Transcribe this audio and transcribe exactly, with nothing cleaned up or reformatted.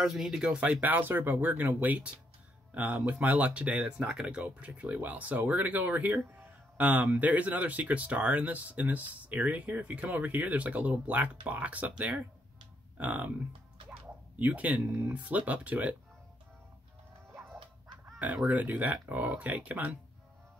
We need to go fight Bowser, but we're gonna wait. Um, with my luck today, that's not gonna go particularly well. So we're gonna go over here. Um, there is another secret star in this in this area here. If you come over here, there's like a little black box up there. Um, you can flip up to it. And we're gonna do that. Okay, come on.